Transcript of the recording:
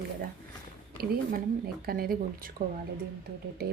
కదా, ఇది మనం నెక్ అనేది కొలుచుకోవాలి. దీంతో.